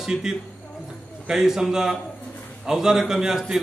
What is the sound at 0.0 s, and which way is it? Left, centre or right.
A man's voice, centre.